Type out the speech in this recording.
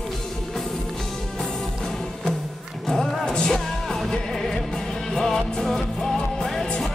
A child.